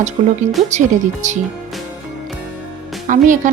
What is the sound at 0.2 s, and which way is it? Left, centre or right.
A woman's voice, right.